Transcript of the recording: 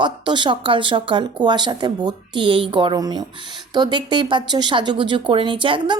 কত সকাল সকাল কুয়াশাতে ভর্তি এই গরমেও। তো দেখতেই পাচ্ছ সাজুগুজু করে নিচ্ছে একদম।